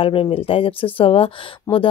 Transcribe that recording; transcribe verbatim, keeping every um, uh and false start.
में मिलता है। जब से सबा।